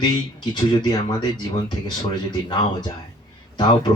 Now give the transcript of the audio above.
কিছু যদি আমাদের জীবন থেকে সরে যদি নাও যায়, তাও।